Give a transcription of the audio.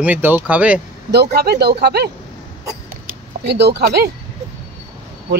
তুমি দৌ খাবে? দৌ খাবে? দৌ খাবে? তুমি দৌ খাবে?